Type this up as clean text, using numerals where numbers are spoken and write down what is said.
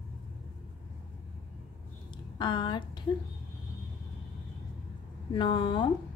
8, 9।